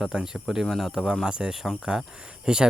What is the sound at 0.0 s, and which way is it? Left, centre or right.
Speech, centre.